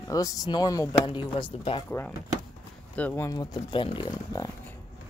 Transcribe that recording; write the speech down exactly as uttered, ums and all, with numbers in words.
Now, this is normal Bendy who has the background. The one with the Bendy in the back.